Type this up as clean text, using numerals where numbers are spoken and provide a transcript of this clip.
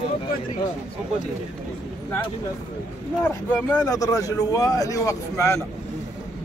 نعم مرحبا، مال هذا الراجل هو اللي واقف معنا.